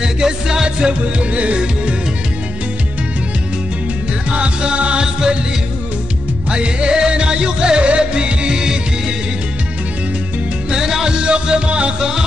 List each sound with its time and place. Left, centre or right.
0.0 s music: centre
4.3 s music: right
6.5 s music: right
10.7 s music: centre
12.0 s music: centre